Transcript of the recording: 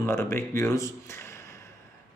Bekliyoruz.